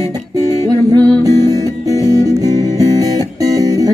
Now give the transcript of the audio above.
When I'm wrong.